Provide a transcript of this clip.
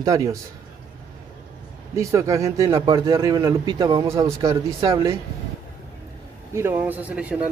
Comentarios. Listo, acá, gente, en la parte de arriba en la lupita vamos a buscar disable y lo vamos a seleccionar.